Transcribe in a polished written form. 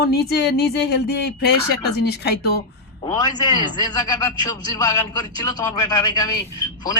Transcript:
নিজে নিজে healthy fresh একটা জিনিস খাইতো। ওই যে যে জায়গাটা সবজির বাগান করেছিল তোমার বেটারে আমি ফোনে।